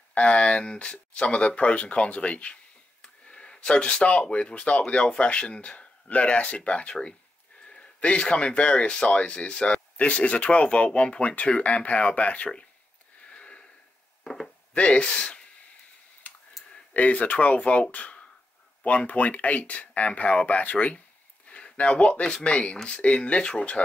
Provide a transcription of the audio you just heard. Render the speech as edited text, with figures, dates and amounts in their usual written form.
and some of the pros and cons of each. So to start with, we'll start with the old-fashioned lead acid battery. These come in various sizes. This is a 12 volt 1.2 amp hour battery. This is a 12 volt 1.8 amp hour battery. Now what this means in literal terms